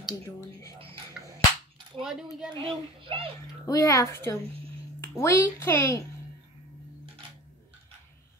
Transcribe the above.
Be doing this. What do we gotta do? We have to. We can't.